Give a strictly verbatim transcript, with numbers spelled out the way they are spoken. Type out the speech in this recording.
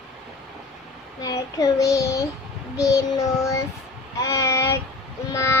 Mercury, Venus, Earth, Mars.